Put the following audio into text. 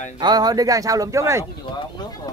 Thôi đi ra sau lụm trước đi.